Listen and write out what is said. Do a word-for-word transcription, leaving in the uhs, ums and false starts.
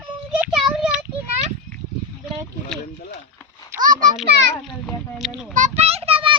मुंगी चावली होती ना? ओ पप्पा, पप्पा, एकदा.